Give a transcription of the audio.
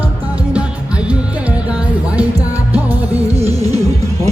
ไปนะ อายุแกได้ไว้จะพอดี